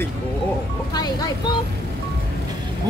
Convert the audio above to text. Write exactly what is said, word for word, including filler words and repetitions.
이거. 가위가위보.